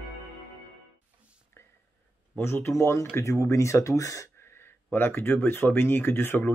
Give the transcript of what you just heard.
Bonjour tout le monde, que Dieu vous bénisse à tous. Voilà, que Dieu soit béni, que Dieu soit glorifié.